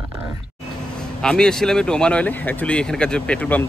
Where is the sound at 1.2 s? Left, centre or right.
Centre.